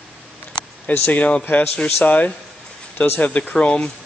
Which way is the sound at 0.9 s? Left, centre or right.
Left.